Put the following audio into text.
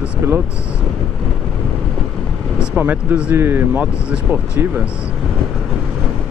Dos pilotos, principalmente dos de motos esportivas.